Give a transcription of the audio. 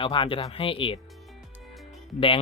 L Prime จะทำให้เอท แดง